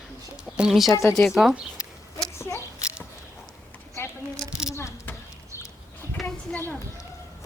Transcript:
U misia Tediego. Jak się? Czekaj, bo nie zapanowałam tego. Się kręci na nogę.